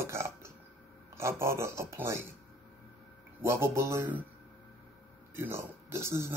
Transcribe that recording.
Helicopter? How about a plane? Weather balloon? You know, this is